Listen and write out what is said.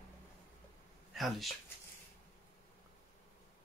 Herrlich.